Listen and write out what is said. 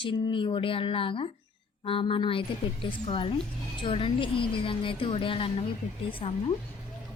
చిన్ని వడియాల్లాగా మనం అయితే పెట్టేసుకోవాలి. చూడండి, ఈ విధంగా అయితే వడియాలు అన్నవి పెట్టేసాము.